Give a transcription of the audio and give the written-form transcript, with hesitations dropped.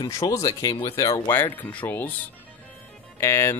Controls that came with it are wired controls, and